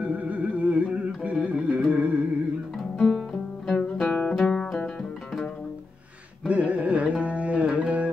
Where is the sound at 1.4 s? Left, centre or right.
Right.